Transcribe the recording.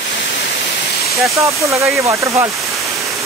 कैसा आपको लगा ये वाटरफॉल?